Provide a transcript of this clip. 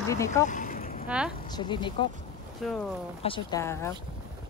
Sulinikoq. Ha? Sulinikoq. Suu. Qasutaava?